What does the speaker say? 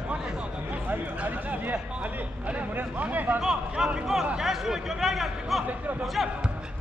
Ali çizgiye. Ali buraya. Piko, ya Piko gel şuraya, göbeğe gel Piko. Hocam.